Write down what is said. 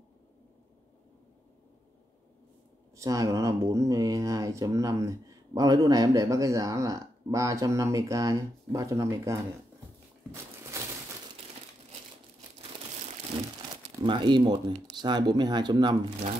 Size của nó là 42.5 này. Bác lấy đôi này em để bác cái giá là 350k nhé, 350k này ạ. Mã I1 này, size 42.5, giá.